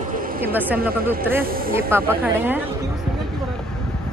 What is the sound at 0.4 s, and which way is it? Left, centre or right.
Speech, centre.